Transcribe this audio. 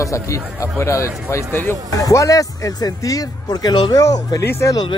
Aquí afuera del SoFi Stadium. ¿Cuál es el sentir? Porque los veo felices, los veo.